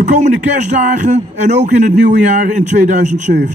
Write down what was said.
De komende kerstdagen en ook in het nieuwe jaar in 2017.